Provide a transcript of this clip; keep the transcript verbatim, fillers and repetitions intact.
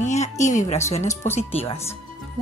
Y vibraciones positivas.